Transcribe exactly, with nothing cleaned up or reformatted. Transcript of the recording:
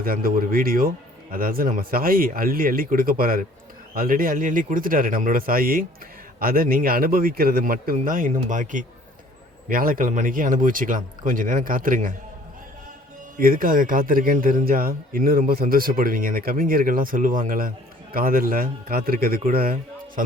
அந்த ஒரு வீடியோ. அதாவது நம்ம சாயி அள்ளி அள்ளி கொடுக்க போகிறாரு. ஆல்ரெடி அள்ளி அள்ளி கொடுத்துட்டாரு நம்மளோட சாயி. அதை நீங்கள் அனுபவிக்கிறது மட்டும்தான் இன்னும் பாக்கி. வியாழக்கிழமை அன்னைக்கு அனுபவிச்சுக்கலாம். கொஞ்ச நேரம் காத்துருங்க. எதுக்காக காத்திருக்கேன்னு தெரிஞ்சால் இன்னும் ரொம்ப சந்தோஷப்படுவீங்க. இந்த கவிஞர்கள்லாம் சொல்லுவாங்கள்ல, காதலில் காத்திருக்கிறது கூட.